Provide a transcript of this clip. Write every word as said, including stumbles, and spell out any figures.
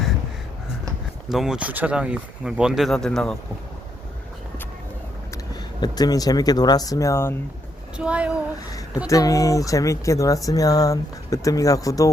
너무 주차장이 먼 데다 대놔갖고. 으뜸이 재밌게 놀았으면 좋아요. 으뜸이 재밌게 놀았으면 으뜸이가 구독.